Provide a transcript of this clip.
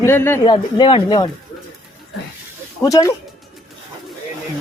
లేవండి లేవండి, కూర్చోండి.